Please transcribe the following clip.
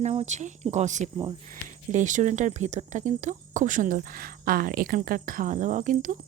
নাম হচ্ছে গসিপ মোড়। রেস্টুরেন্টের ভেতরটা কিন্তু খুব সুন্দর, আর এখানকার খাওয়া দাওয়াও কিন্তু।